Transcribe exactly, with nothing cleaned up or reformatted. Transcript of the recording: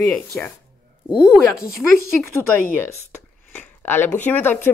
Wiecie. Uuu, jakiś wyścig tutaj jest. Ale musimy tak się.